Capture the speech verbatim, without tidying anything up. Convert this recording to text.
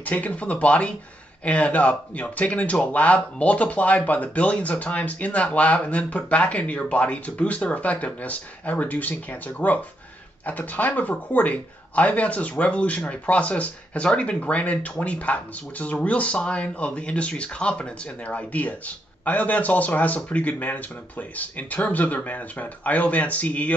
Taken from the body and uh, you know, taken into a lab, multiplied by the billions of times in that lab, and then put back into your body to boost their effectiveness at reducing cancer growth. At the time of recording, Iovance's revolutionary process has already been granted twenty patents, which is a real sign of the industry's confidence in their ideas. Iovance also has some pretty good management in place. In terms of their management, Iovance C E